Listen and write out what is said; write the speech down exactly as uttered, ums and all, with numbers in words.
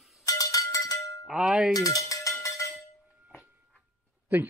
I think